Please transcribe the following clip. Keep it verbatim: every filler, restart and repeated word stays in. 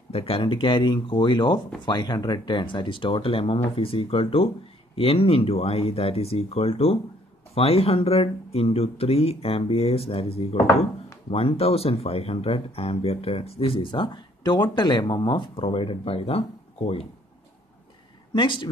The current carrying coil of five hundred turns, that is total M M F is equal to N into I, that is equal to five hundred into three amperes, that is equal to one thousand five hundred ampere turns. This is a total M M F provided by the coil. Next.